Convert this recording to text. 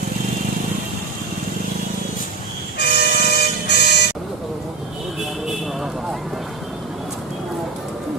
(no speech)